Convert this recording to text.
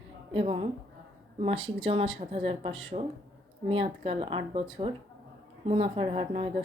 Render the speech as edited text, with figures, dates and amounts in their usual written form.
এবং মাসিক জমা 7,500, মেয়াদকাল 8 বছর, মুনাফার হার 9.